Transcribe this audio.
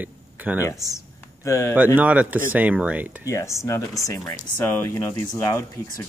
It kind of, yes, but not at the same rate. Yes, not at the same rate. So, you know, these loud peaks are